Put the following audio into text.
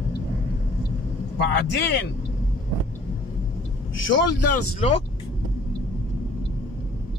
بعدين shoulders lock.